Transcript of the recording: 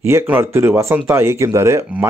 இயக்குனர் திரு வசந்தா இயக்கியிருந்தார்.